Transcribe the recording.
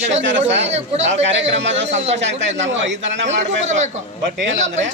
ವಿಚಾರ ಸರ್, ನಾವು ಕಾರ್ಯಕ್ರಮದ ಸಂತೋಷ ಆಗ್ತಾ ಇದೆ ನಮಗೂ, ಈ ತರನೇ ಮಾಡಬೇಕು. ಬಟ್ ಏನಂದ್ರೆ.